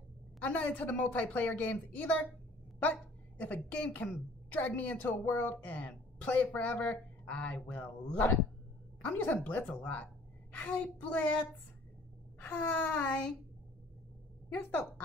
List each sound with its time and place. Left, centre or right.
0.4 s a woman's voice: left
14.5 s a woman's voice: left